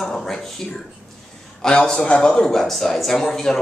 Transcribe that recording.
Right here. I also have other websites. I'm working on a